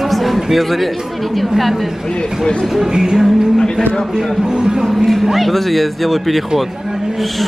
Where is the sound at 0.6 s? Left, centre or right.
Centre.